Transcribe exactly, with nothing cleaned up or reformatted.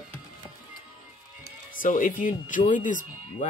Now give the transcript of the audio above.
So if you enjoyed this.